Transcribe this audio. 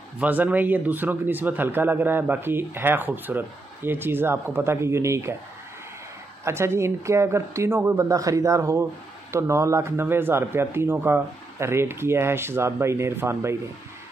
वज़न में ये दूसरों की निस्बत हल्का लग रहा है, बाकी है खूबसूरत। ये चीज़ आपको पता कि यूनिक है। अच्छा जी, इनके अगर तीनों कोई बंदा ख़रीदार हो तो 9,90,000 रुपया तीनों का रेट किया है शहजाद भाई ने, इरफान भाई ने।